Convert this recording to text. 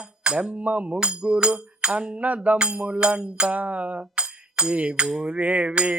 బెమ్మ ముగ్గురు అన్నదమ్ములంట. ఈ భూదేవి.